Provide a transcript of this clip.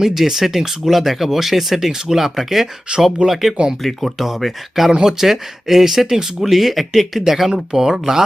আমি যে সেটিংসগুলো দেখাবো সেই সেটিংসগুলো আপনাকে সবগুলাকে কমপ্লিট করতে হবে। কারণ হচ্ছে এই সেটিংসগুলি একটি একটি দেখানোর পর।